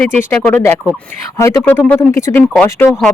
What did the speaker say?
চেষ্টা করো। দেখো হয়তো প্রথম প্রথম কিছুদিন কষ্ট হবে।